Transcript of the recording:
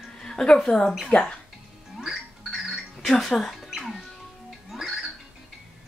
A girl. Girl.